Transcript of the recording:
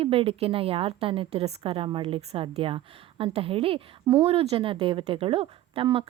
ಬೇಡಿಕೆನ ಯಾರು ತಾನೇ ತಿರಸ್ಕಾರ ಮಾಡಲಿಕ್ಕೆ ಸಾಧ್ಯ ಅಂತ ಹೇಳಿ ಮೂರು ಜನ ದೇವತೆಗಳು ತಮ್ಮ.